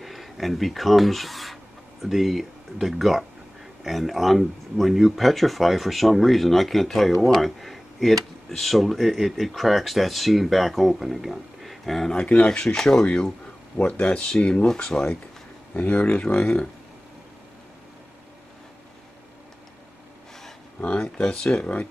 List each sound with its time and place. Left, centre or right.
0.0 s speech: centre
12.2 s speech: centre
13.0 s speech: left
15.7 s speech: left
20.8 s speech: left